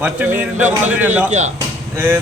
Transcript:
മറ്റു മീനിന്റെ മാതിരിയല്ല.